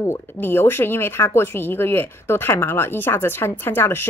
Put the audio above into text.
理由是因为他过去一个月都太忙了，一下子参加了十。